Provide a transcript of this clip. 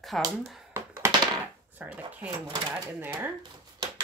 That came with that in there.